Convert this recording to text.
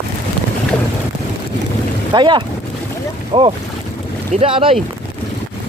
Kaya. Oh. Dida anay.